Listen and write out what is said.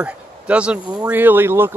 Doesn't really look